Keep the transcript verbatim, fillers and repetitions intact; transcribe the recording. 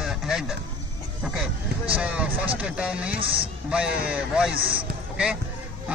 Head. Okay, so first turn is by boys. Okay.